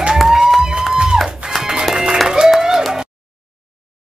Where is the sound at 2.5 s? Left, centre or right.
Centre.